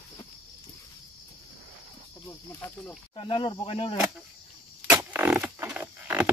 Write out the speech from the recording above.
Lur, cuma satu lur. Tanda lur pokoknya lur ya.